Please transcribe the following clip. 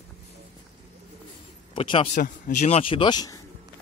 Почався жіночий дощ.